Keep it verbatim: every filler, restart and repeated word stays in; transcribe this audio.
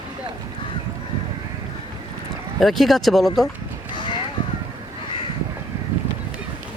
এরা কি খাচ্ছে বলো তো?